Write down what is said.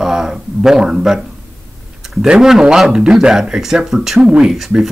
born. But they weren't allowed to do that except for 2 weeks before.